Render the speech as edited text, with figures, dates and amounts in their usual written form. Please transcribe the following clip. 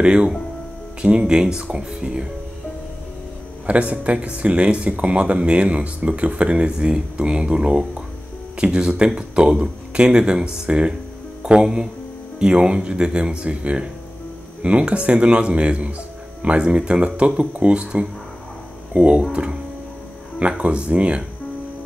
Breu que ninguém desconfia. Parece até que o silêncio incomoda menos do que o frenesi do mundo louco, que diz o tempo todo quem devemos ser, como e onde devemos viver. Nunca sendo nós mesmos, mas imitando a todo custo o outro. Na cozinha,